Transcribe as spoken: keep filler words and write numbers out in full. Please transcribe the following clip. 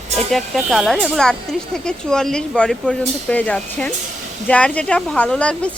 এটা একটা কালার। এগুলো আটত্রিশ থেকে চুয়াল্লিশ বডি পর্যন্ত পেয়ে যাচ্ছেন। যার যেটা ভালো লাগবে।